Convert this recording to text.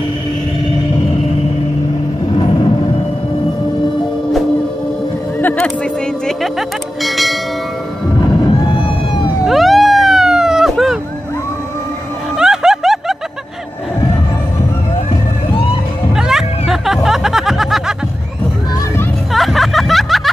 Si CJ. Woo!